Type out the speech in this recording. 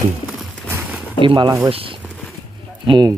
Iki malah wis.